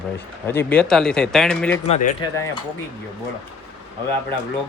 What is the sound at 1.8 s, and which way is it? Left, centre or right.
Speech, left.